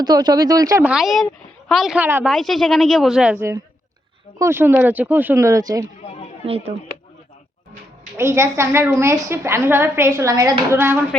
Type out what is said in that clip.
তো ছবি তুলছে। আর ভাইয়ের হাল খারাপ, ভাই সে সেখানে গিয়ে বসে আছে। খুব সুন্দর হচ্ছে, খুব সুন্দর হচ্ছে। এই তো, এই জাস্ট আমরা রুমে এসেছি, আমি সবাই ফ্রেশ হলাম, এরা দুজনে এখন।